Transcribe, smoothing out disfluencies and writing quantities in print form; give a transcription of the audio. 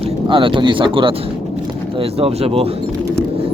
Ale to nic akurat, to jest dobrze, bo